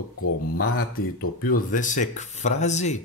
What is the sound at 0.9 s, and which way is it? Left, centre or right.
Speech, left.